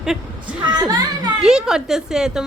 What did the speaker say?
কি করতেছে তোমার?